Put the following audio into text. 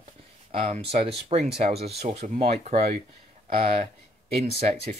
So the springtails are a sort of micro insect, if